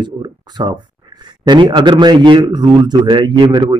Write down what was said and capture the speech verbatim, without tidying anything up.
और साफ। यानी अगर मैं ये रूल जो है ये मेरे को।